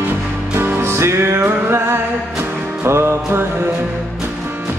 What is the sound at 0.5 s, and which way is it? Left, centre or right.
Music, right.